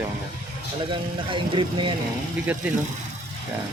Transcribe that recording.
Talagang naka-engrave na yan eh. Oh, bigat din, no? Yan.